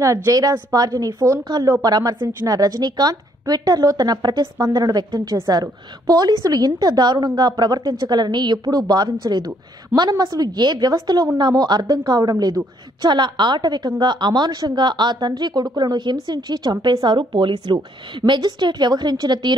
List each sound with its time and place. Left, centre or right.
0.0 s a woman's voice: right
9.9 s a woman's voice: right
11.3 s a woman's voice: right